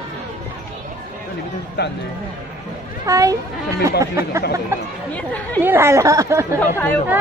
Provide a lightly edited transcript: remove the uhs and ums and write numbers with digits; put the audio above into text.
那里面都是蛋呢。嗨。像面包机那种大的。你来了。